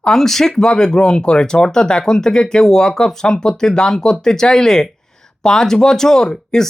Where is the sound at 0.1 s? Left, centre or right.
Centre.